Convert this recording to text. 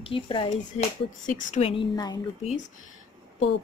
की प्राइस है कुछ 629 रुपीज़ पर।